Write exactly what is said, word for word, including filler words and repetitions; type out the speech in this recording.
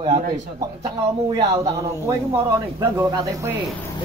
H P. Cengelmu ya aku tak ngono. Kowe iki moro ning bank nggawa K T P.